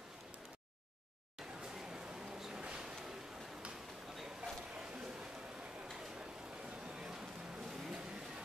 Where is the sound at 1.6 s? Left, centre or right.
Centre.